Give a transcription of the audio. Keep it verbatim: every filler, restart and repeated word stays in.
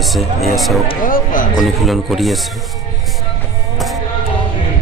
আছে। এয়া চাওক, অনুশীলন কৰি আছে।